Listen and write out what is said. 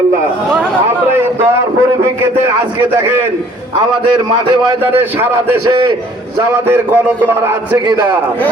আমরা এই দোয়ার পরিপ্রেক্ষিতে আজকে দেখেন আমাদের মাঠে ময়দানে সারা দেশে জামাতের গণজোয়ার আছে কিনা।